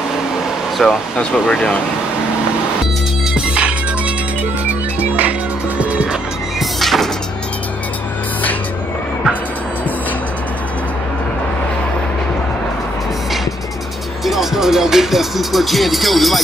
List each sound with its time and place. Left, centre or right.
0.8 s music: centre
1.5 s speech: left
3.3 s music: right
5.8 s music: right
6.8 s music: centre
14.2 s music: centre